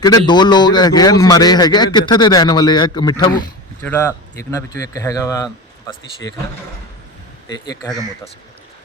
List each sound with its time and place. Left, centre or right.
0.0 s a man's voice: centre
3.8 s a man's voice: centre
7.4 s a man's voice: centre